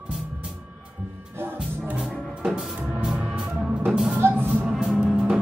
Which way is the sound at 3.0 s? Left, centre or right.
Centre.